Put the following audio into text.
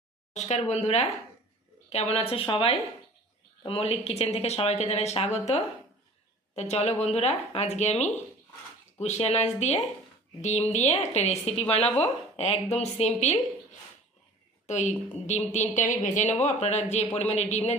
নমস্কার বন্ধুরা, কেমন আছো সবাই? তো মল্লিক কিচেন থেকে সবাইকে জানাই স্বাগত। তো চলো বন্ধুরা, আজকে আমি কুশিয়া নাচ দিয়ে ডিম দিয়ে একটা রেসিপি বানাবো, একদম সিম্পল। তো এই ডিম তিনটে আমি ভেজে নেবো। আপনারা যে পরিমাণে ডিম নেন।